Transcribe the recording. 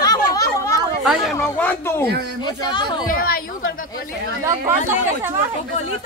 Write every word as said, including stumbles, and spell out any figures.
Abajo, abajo, abajo. Ay, ya no aguanto. Lleva yuco el cocolito. Los cortos que se bajen.